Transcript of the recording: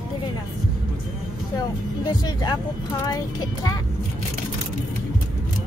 Good enough. So this is apple pie Kit Kat.